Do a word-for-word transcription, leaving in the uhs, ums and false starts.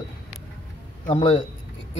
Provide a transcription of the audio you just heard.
നമ്മൾ.